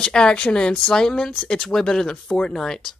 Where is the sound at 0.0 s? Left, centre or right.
Centre.